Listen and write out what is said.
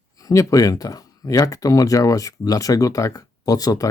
Niepojęta. Jak to ma działać? Dlaczego tak? Po co tak?